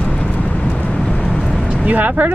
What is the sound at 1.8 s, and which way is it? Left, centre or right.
Speech, right.